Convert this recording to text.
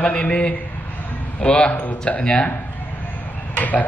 Ini wah rujaknya kita.